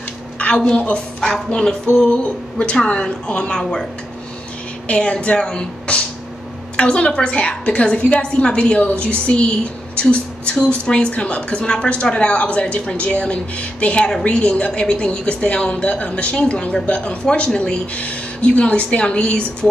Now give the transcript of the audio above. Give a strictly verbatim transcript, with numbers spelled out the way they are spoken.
I want a, I want a full return on my work. And um, I was on the first half because if you guys see my videos, you see two, two screens come up. Because when I first started out, I was at a different gym and they had a reading of everything. You could stay on the uh, machines longer. But unfortunately, you can only stay on these for